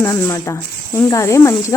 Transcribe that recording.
అనమాట. ఇంకా అదే మంచిగా.